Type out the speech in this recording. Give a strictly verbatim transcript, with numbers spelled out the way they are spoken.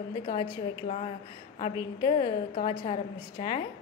வந்து காய்ச்சி வைக்கலாம் அப்படின்ட்டு காய்ச்ச ஆரம்பிச்சிட்டேன்.